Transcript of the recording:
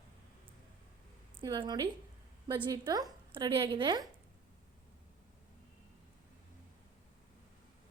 ಇವಾಗ ನೋಡಿ, ಬಜ್ಜಿ ಹಿಟ್ಟು ರೆಡಿಯಾಗಿದೆ.